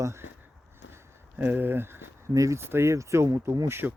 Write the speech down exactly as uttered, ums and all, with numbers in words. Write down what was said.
Е, не відстає в цьому, тому що.